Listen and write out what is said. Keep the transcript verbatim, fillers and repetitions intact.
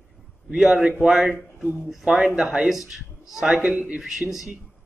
We are required to find the highest cycle efficiency.